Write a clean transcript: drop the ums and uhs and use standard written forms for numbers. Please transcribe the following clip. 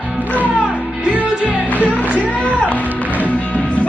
9, Music!